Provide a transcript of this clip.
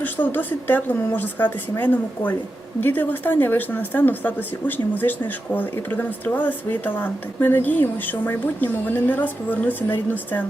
Пройшло в досить теплому, можна сказати, сімейному колі. Діти востаннє вийшли на сцену в статусі учнів музичної школи і продемонстрували свої таланти. Ми надіємося, що в майбутньому вони не раз повернуться на рідну сцену.